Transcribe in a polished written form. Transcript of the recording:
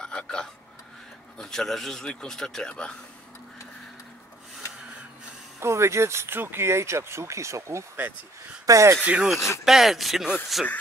Aca. Înțelegeți voi cum stă treaba. Cum vedeți, țuchi aici, țuchi sau cum? Peții. Peții, nu, peții, nu țuchi.